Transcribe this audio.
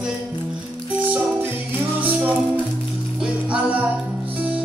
Something useful with our lives.